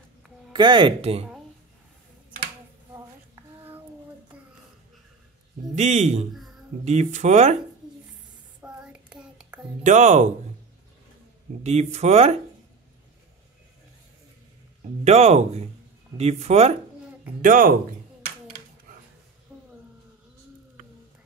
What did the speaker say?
Cat. D, D for dog. D for dog. D for dog.